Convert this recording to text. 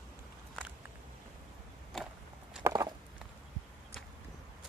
(no speech)